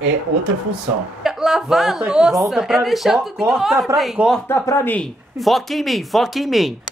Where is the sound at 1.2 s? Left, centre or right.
Centre.